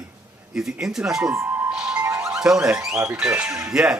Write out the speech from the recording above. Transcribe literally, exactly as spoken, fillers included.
Is the international... Tony? Ivory Coast. Yeah.